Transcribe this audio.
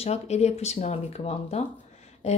Ele yapışmayan bir kıvamda.